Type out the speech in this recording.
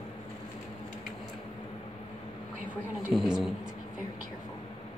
Okay, if we're gonna do this, we need to be very careful.